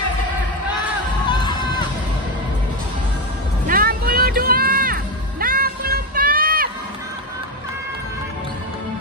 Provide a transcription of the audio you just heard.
62, 64.